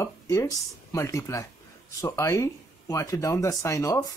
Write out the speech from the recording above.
Up it's multiply. So I write down the sign of.